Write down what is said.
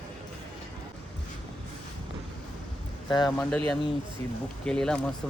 तर मंडळी, आम्ही सीट बुक केलेला मस्त.